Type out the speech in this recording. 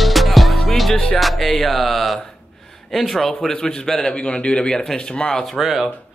We just shot a intro for this Which Is Better that we're gonna do that we gotta finish tomorrow. Terrell.